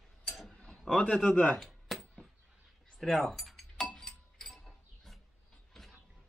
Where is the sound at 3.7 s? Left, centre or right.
Centre.